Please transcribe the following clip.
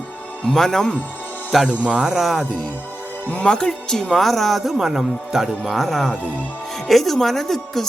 மனம் தடுமாறாது. மகிழ்ச்சி மாறாது, மனம் தடுமாறாது. எது மனதுக்கு